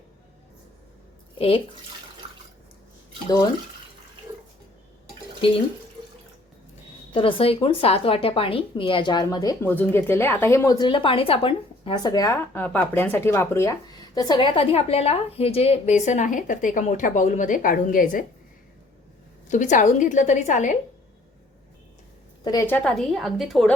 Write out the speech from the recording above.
1, 2, 3. तर असं एकूण 7 वाट्या पाणी मी या जारमध्ये मोजून घेतलेलं आहे. आता हे मोजलेलं पाणीच आपण ह्या सगळ्या पापड्यांसाठी वापरूया. तर सगळ्यात आधी आपल्याला हे जे बेसन आहे तर ते एका मोठ्या बाउलमध्ये काढून घ्यायचं आहे. तुम्ही चाळून घेतलं तरी चालेल. तर याच्यात आधी अगदी थोडं